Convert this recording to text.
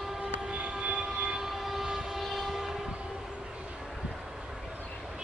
(no speech)